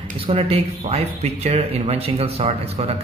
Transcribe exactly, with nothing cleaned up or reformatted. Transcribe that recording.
It's gonna take five picture in one single shot. It's gonna